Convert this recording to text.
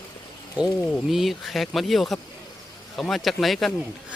โอ้ มีแขกมาเที่ยวครับ เขามาจากไหนกัน